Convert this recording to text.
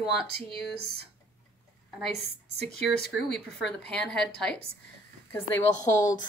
You want to use a nice secure screw. We prefer the panhead types because they will hold